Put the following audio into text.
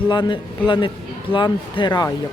Плантера.